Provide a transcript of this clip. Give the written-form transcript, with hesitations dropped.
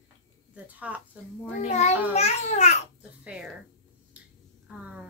The top, the morning of the fair.